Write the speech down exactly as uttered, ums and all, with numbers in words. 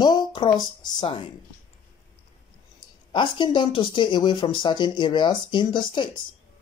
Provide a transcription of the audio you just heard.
No cross sign, asking them to stay away from certain areas in the state.